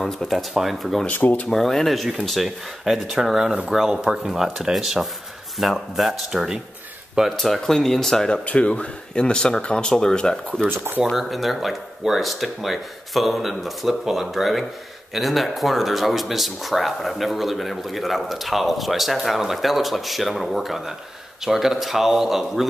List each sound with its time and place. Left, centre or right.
0.0 s speech: centre
1.1 s speech: left
1.5 s speech: centre
8.5 s speech: left
11.1 s speech: centre